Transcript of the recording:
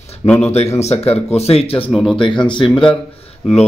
No nos dejan sacar cosechas, no nos dejan sembrar.